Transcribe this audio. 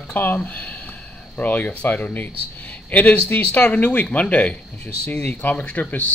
Com for all your Fido needs. It is the start of a new week, Monday. As you see, the comic strip is